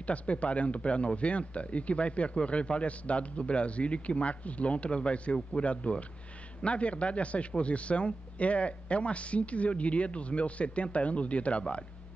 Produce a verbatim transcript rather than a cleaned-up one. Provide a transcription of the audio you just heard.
Está se preparando para noventa e que vai percorrer várias cidades do Brasil e que Marcos Lontras vai ser o curador. Na verdade, essa exposição é, é uma síntese, eu diria, dos meus setenta anos de trabalho.